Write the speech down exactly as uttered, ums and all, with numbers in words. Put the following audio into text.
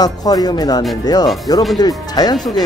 아쿠아리움에 나왔는데요. 여러분들 자연 속에